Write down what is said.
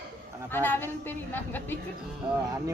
ஆனா அவருக்கு தெரியும் நாங்க. அண்ணி.